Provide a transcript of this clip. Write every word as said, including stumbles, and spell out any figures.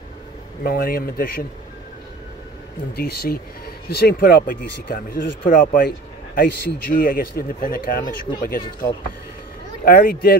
Millennium Edition from D C. This ain't put out by D C Comics. This was put out by I C G, I guess the Independent Comics Group, I guess it's called. I already did.